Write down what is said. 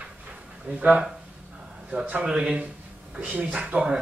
그러니까 저 창조적인 그 힘이 작동하는.